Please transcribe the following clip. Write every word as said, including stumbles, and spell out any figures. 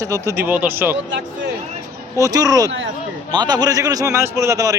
তথ্য দিব দর্শক, প্রচুর রোদ, মাথা ঘুরে যে কোনো সময় মানুষ পড়ে যেতে পারে।